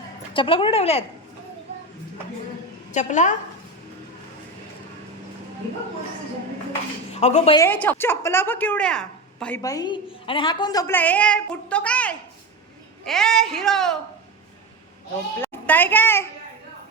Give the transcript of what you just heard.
चपला कुठे ठेवल्यात? चपला. अगं बये, चपला बघ केवढ्या. बाई बाई, आणि हा कोण झोपला? ए, उठतो काय? ए हिरो, झोपला काय? काय?